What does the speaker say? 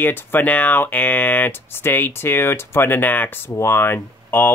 it for now, and stay tuned for the next one.